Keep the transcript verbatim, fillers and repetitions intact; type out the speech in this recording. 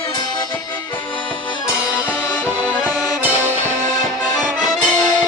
(no speech)